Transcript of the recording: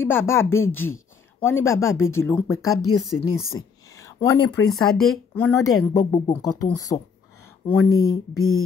Bàbá àbèjì, wọ́n ní bàbá àbèjì ló ń pe kábíyèsí nísìn. Wọ́n ní Prince Adé, wọ́n náà dẹ̀ ń gbọ́ gbogbo nǹkan tó ń sọ. Wọ́n ní bí.